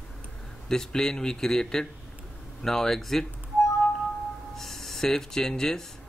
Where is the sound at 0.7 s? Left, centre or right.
Centre.